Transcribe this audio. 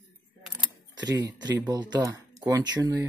Три болта конченые.